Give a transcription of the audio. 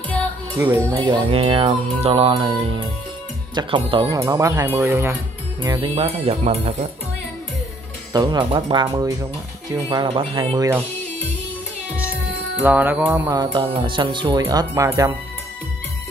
Quý vị nãy giờ nghe loa này chắc không tưởng là nó bass 20 đâu nha. Nghe tiếng bass nó giật mình thật á. Tưởng là bass 30 không á, chứ không phải là bass 20 đâu. Loa nó có tên là Sansui S300.